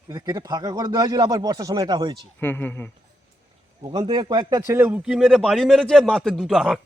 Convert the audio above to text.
এটা কেটে ফাঁকা করে দেওয়া হয়েছিল, আবার বর্ষার সময় এটা হয়েছে। হুম হুম হুম ওখান থেকে কয়েকটা ছেলে উকি মেরে বাড়ি মেরেছে, মাত্র দুটো হাঁক।